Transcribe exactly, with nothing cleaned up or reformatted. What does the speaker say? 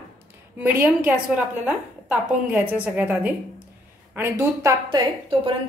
Medium गॅसवर आपल्याला तापवून घ्यायचं आहे सगळ्यात आधी. आणि दूध तापतंय तोपर्यंत.